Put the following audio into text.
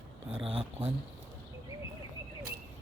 Para kwan.